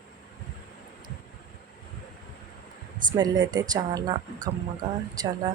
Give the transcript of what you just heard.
Smell అయితే చాలా కమ్మగా చాలా.